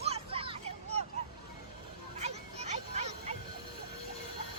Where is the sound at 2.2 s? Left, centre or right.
Centre.